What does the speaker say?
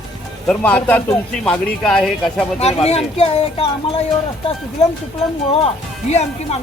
तर मग आता तुमची मागणी काय आहे, कशाबद्दल मागणी आहे? मागणी आमची आहे का आम्हाला यो रस्ता सुजलम सुफलम व्हावा, ही आमची मागणी.